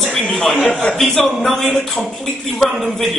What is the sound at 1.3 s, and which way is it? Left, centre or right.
Speech, centre.